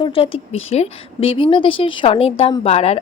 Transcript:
আন্তর্জাতিক বিশ্বের বিভিন্ন দেশের স্বর্ণের দাম বাড়ার।